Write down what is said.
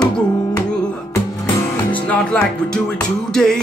Rule. It's not like we do it today.